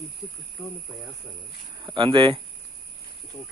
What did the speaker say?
തിരിച്ച് കിട്ടുമെന്ന് പ്രയാസമാണ്. എന്തേ?